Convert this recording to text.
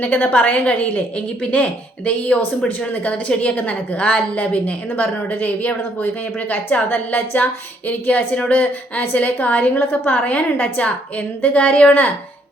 നിനക്കെന്താ പറയാൻ കഴിയില്ലേ? എങ്കിൽ പിന്നെ ഈ ഓസും പിടിച്ചുകൊണ്ട് നിൽക്കുക, എന്നിട്ട് ചെടിയൊക്കെ നനക്ക്. ആ അല്ല പിന്നെ എന്ന് പറഞ്ഞുകൊണ്ട് രവി അവിടെ നിന്ന് പോയി കഴിഞ്ഞപ്പോഴേക്ക് അച്ഛാ അതല്ല അച്ഛാ, എനിക്ക് അച്ഛനോട് ചില കാര്യങ്ങളൊക്കെ പറയാനുണ്ട് അച്ഛാ. എന്ത് കാര്യമാണ്?